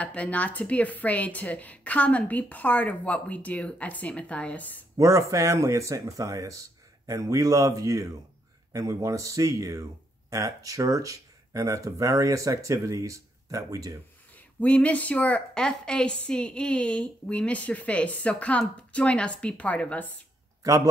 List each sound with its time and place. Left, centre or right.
0.0 s a woman's voice: centre
4.9 s speech: right
14.3 s a woman's voice: left
20.6 s a man's voice: right